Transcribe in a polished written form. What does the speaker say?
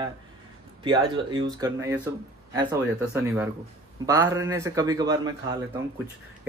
प्याज यूज़ करना, ये सब ऐसा हो जाता है शनिवार को। बाहर रहने से कभी कभार मैं खा लेता हूँ कुछ।